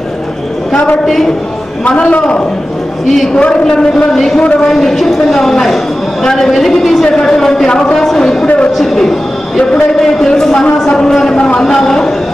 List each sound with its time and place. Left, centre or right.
1.0 s a man's voice: centre
1.9 s a man's voice: left
4.6 s a man's voice: centre